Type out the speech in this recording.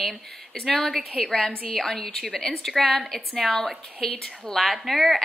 Is no longer Kate Ramsey on YouTube and Instagram. It's now Kate Ladner.